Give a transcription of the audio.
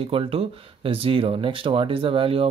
Equal to 0. Next, what is the value of